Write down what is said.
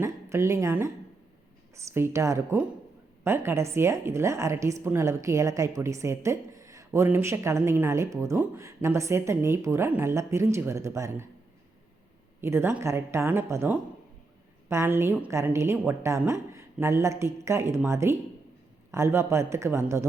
ஃபில்லிங்கான ஸ்வீட்டாக இருக்கும். இப்போ கடைசியாக இதில் அரை டீஸ்பூன் அளவுக்கு ஏலக்காய் பொடி சேர்த்து ஒரு நிமிஷம் கலந்திங்கனாலே போதும். நம்ம சேர்த்த நெய் பூரா நல்லா பிரிஞ்சு வருது பாருங்கள். இதுதான் கரெக்டான பதம். பேன்லேயும் கரண்டிலையும் ஒட்டாமல் நல்லா திக்காக இது மாதிரி அல்வா பதத்துக்கு வந்ததும்.